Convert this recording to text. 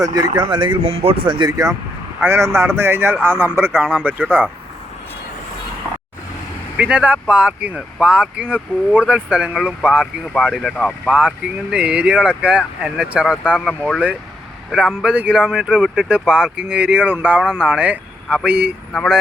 സഞ്ചരിക്കണം, അല്ലെങ്കിൽ മുമ്പോട്ട് സഞ്ചരിക്കണം. അങ്ങനെ ഒന്ന് നടന്നു കഴിഞ്ഞാൽ ആ നമ്പർ കാണാൻ പറ്റും കേട്ടോ. പിന്നെ ഇതാ പാർക്കിങ് കൂടുതൽ സ്ഥലങ്ങളിലും പാർക്കിങ് പാടില്ല കേട്ടോ. പാർക്കിങ്ങിന്റെ ഏരിയകളൊക്കെ NH 66-ന്റെ മുകളിൽ ഒരു 50 കിലോമീറ്റർ വിട്ടിട്ട് പാർക്കിംഗ് ഏരിയകൾ ഉണ്ടാവണം എന്നാണ്. അപ്പോൾ ഈ നമ്മുടെ